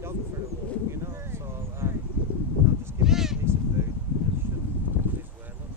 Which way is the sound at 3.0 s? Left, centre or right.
Centre.